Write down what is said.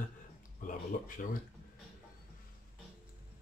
We'll have a look, shall we?